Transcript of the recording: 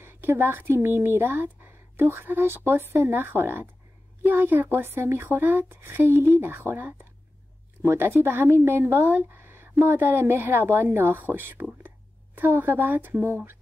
که وقتی می‌میرد دخترش غصه نخورد یا اگر غصه می‌خورد خیلی نخورد. مدتی به همین منوال مادر مهربان ناخوش بود تا عاقبت مرد.